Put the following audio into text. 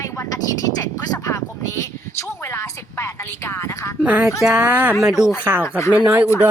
ในวันอาทิตย์ที่ 7 พฤษภาคมนี้ ช่วงเวลา 18 นาฬิกานะคะ มาจ้า มาดูข่าวกับแม่น้อยอุดร